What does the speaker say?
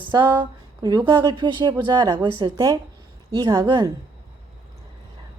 그럼 요 각을 표시해보자 라고 했을 때 이 각은